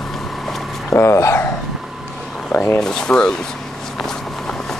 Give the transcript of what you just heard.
My hand is froze.